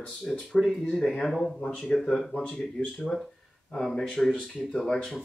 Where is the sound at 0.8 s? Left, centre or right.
Centre.